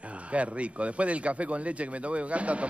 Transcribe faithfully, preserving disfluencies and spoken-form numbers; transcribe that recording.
Qué rico. Después del café con leche que me tomé, me encanta tomar.